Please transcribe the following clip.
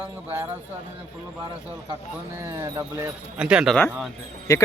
Full బారాసాలు కట్టుకొని డబ్బులు. అంతే అంటారా? అంతే. ఎక్కడ?